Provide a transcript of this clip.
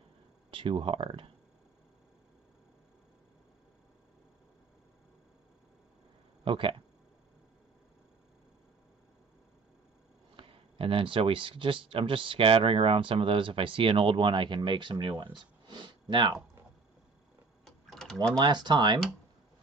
too hard. Okay. And then I'm just scattering around some of those. If I see an old one, I can make some new ones. Now, one last time.